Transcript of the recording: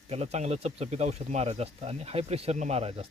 त्याला चांगलं चपचपीत औषध मारायचं असतं आणि हाय प्रेशरनं मारायचं असतं.